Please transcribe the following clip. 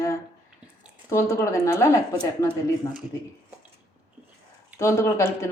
తోలుతో కూడా తినాలా లేకపోతే ఎట్నా తెలియదు నాకు. ఇది తోలుతో కూడా కలిపి.